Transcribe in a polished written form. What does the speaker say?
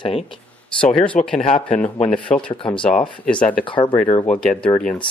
Tank. So here's what can happen when the filter comes off is that the carburetor will get dirty and